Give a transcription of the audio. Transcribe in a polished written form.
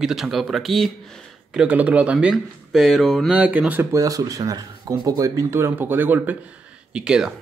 Poquito chancado por aquí, creo que al otro lado también, pero nada que no se pueda solucionar. Con un poco de pintura, un poco de golpe y queda.